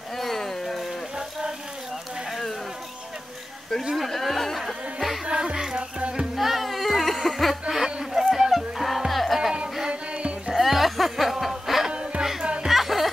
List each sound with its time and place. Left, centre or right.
0.2 s a sound: centre
3.9 s music: centre
5.2 s music: centre
5.9 s music: right
6.3 s music: centre
7.7 s a sound: centre
8.5 s music: centre
9.8 s music: right
10.5 s music: centre
11.9 s music: right
12.2 s music: centre
12.6 s a sound: centre